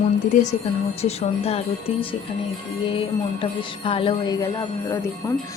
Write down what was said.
মন্দিরে, সেখানে হচ্ছে সন্ধ্যা আরতি। সেখানে গিয়ে মনটা বেশ ভালো হয়ে গেল। আপনারা দেখুন।